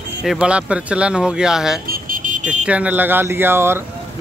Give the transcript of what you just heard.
ये बड़ा प्रचलन हो गया है, स्टैंड लगा लिया और।